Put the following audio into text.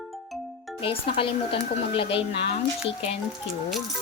Guys, nakalimutan ko maglagay ng chicken cube.